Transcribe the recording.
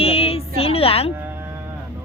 สีเหลือง